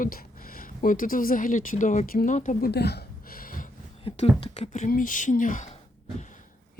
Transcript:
Ой, тут взагалі чудова кімната буде. І тут таке приміщення.